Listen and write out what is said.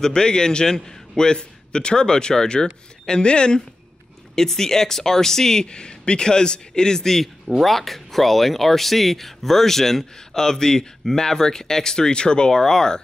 The big engine with the turbocharger, and then it's the XRC because it is the rock crawling RC version of the Maverick X3 Turbo RR.